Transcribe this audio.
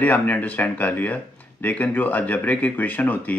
हमने अंडरस्टैंड कर लिया, लेकिन जो अलजेब्रिक इक्वेशन होती।